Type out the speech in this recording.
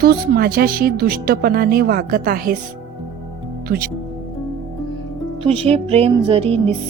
तूच माझ्याशी दुष्टपणाने वागत आहेस. तुझे प्रेम जरी.